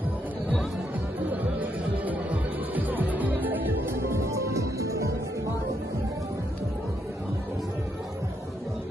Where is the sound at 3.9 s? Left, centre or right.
Right.